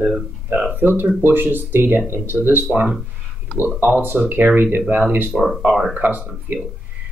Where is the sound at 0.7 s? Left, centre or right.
Right.